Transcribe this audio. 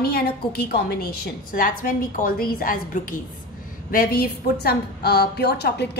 And a cookie combination. So that's when we call these as brookies, where we've put some pure chocolate